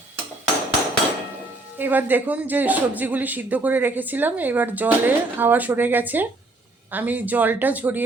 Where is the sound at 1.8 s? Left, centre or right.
Right.